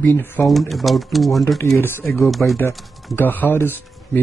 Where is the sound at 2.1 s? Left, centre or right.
Centre.